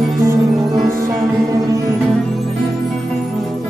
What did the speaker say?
Se mudó Santo.